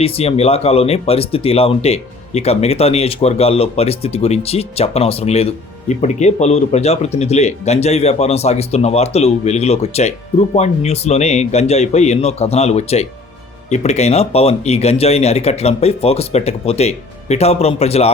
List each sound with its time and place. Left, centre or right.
0.0 s speech: left